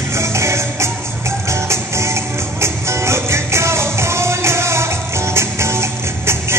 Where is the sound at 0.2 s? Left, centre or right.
Right.